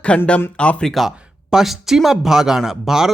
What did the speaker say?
ఖండం ఆఫ్రికా పశ్చిమ భాగాన.